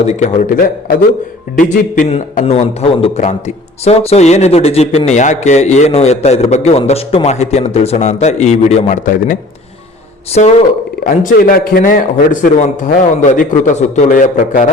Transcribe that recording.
ಮಾಡೋದಕ್ಕೆ ಹೊರಟಿದೆ. ಅದು ಡಿಜಿಪಿನ್ ಅನ್ನುವಂತಹ ಒಂದು ಕ್ರಾಂತಿ. ಸೊ ಏನಿದು ಡಿಜಿಪಿನ್, ಯಾಕೆ, ಏನು, ಎತ್ತ, ಇದ್ರ ಬಗ್ಗೆ ಒಂದಷ್ಟು ಮಾಹಿತಿಯನ್ನು ತಿಳಿಸೋಣ ಅಂತ ಈ ವಿಡಿಯೋ ಮಾಡ್ತಾ ಇದ್ದೀನಿ. ಸೊ ಅಂಚೆ ಇಲಾಖೆನೇ ಹೊರಡಿಸಿರುವಂತಹ ಒಂದು ಅಧಿಕೃತ ಸುತ್ತೋಲೆಯ ಪ್ರಕಾರ.